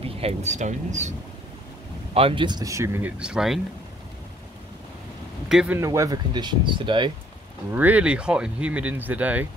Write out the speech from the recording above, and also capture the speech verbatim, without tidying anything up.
Hailstones. I'm just assuming it's rain. Given the weather conditions today, really hot and humid in the day.